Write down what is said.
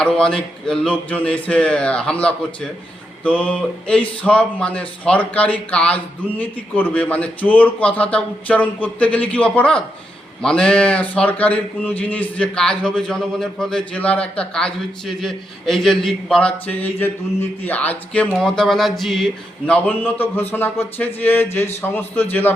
আরও অনেক লোকজন এসে হামলা করছে। তো এই সব মানে সরকারি কাজ দুর্নীতি করবে, মানে চোর কথাটা উচ্চারণ করতে গেলে কি অপরাধ? মানে সরকারের কোনো জিনিস যে কাজ হবে জনগণের ফলে, জেলার একটা কাজ হচ্ছে যে এই যে লিক বাড়াচ্ছে, এই যে দুর্নীতি। আজকে মমতা ব্যানার্জি নবান্ন তো ঘোষণা করছে যে যে সমস্ত জেলা।